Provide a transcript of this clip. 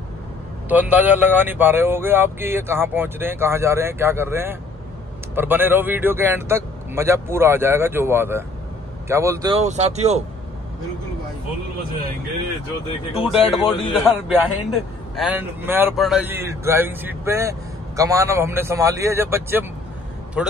तो अंदाजा लगा नहीं पा रहे होगे आप कि ये कहाँ पहुंच रहे हैं, कहाँ जा रहे हैं, क्या कर रहे हैं। पर बने रहो वीडियो के एंड तक, मजा पूरा आ जाएगा जो बात है। क्या बोलते हो साथियों? बिल्कुल भाई, फुल मजे आएंगे जो देखेगा। Two dead bodies are behind and मैं और प्रणय जी ड्राइविंग सीट पे। कमान अब हमने संभाली है। जब बच्चे थोड़े।